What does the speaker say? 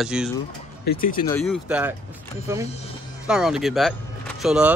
As usual. He's teaching the youth that, you feel me? It's not wrong to get back. Show love.